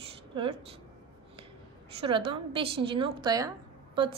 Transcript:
3, 4. Şuradan 5. noktaya.